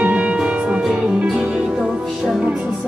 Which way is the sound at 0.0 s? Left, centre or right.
Centre.